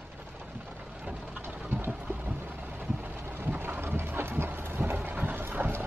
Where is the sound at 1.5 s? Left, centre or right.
Right.